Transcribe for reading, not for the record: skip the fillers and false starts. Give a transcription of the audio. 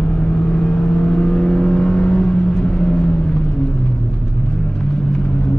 (no speech)